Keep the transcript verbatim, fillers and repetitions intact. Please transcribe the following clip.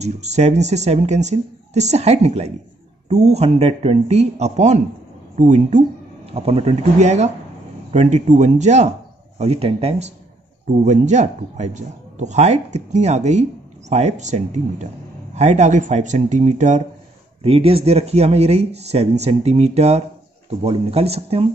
Zero, seven से seven cancel, तो इससे height निकलाएगी two hundred twenty upon two into upon में ट्वेंटी टू भी आएगा, twenty two one जा और ये ten times to one जा टू फाइव जा, तो हाइट कितनी आ गई five centimetre. Height आ गई five centimetre. Radius दे रखी है हमें, ये रही सेवन सेंटीमीटर, तो वॉल्यूम निकाल सकते हैं हम।